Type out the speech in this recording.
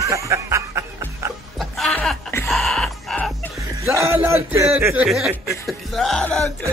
Dlala Tete. Dlala.